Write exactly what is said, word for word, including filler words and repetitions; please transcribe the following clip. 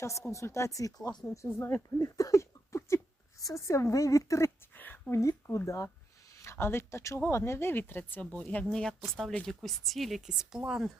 Час консультації класно все знає, пам'ятає, а потім все все вивітрить в нікуди. Але та чого не вивітриться, бо як не як поставлять якусь ціль, якийсь план.